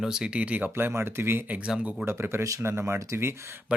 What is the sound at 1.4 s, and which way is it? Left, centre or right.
Speech, right.